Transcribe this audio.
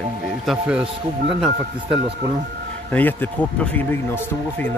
Utanför skolan här faktiskt, Stellaskolan. Den är jätteproper och fin byggnad, stor och fin.